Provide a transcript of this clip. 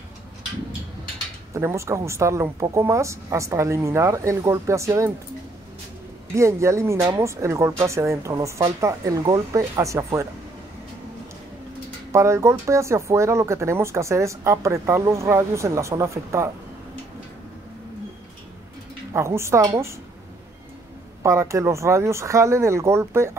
Tenemos que ajustarlo un poco más hasta eliminar el golpe hacia adentro. Bien, ya eliminamos el golpe hacia adentro, nos falta el golpe hacia afuera. Para el golpe hacia afuera lo que tenemos que hacer es apretar los radios en la zona afectada. Ajustamos para que los radios jalen el golpe.